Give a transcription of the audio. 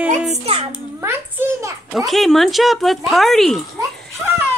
Let's start munching up. Okay, munch up. Let's party.